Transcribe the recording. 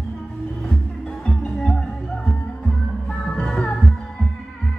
ใจฉันเลย